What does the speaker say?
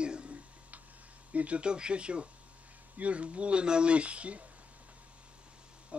І то все już були на листі.